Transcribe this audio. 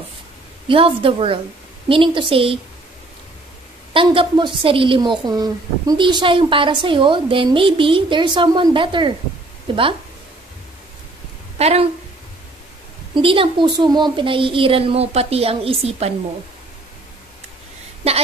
You have the world. Meaning to say, tanggap mo sa sarili mo kung hindi siya yung para sa'yo, then maybe there's someone better. Diba? Parang, hindi lang puso mo ang pinaiiral mo, pati ang isipan mo. Na